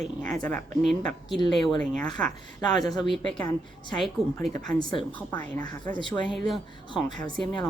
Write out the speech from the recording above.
อย่างเงี้ยอาจจะแบบเน้นแบบกินเร็วอะไรอย่างเงี้ยค่ะ เราอาจจะสวิตช์ไปการใช้กลุ่มผลิตภัณฑ์เสริมเข้าไปนะคะ ก็จะช่วยให้เรื่องของแคลเซียมเนี่ยเรา